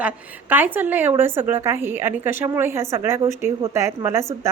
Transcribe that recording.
काय चाललंय एवढं सगळं काही आणि कशामुळे ह्या सगळ्या गोष्टी होत आहेत, मला सुद्धा.